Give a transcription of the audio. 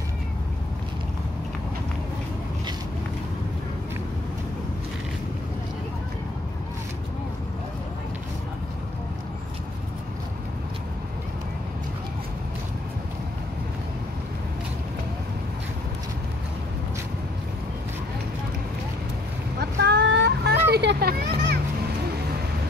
Patay!